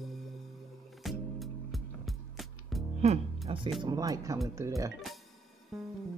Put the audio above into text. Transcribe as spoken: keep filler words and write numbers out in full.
Hmm, I see some light coming through there.